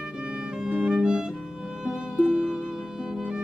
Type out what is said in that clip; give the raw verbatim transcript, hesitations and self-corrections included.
(no speech)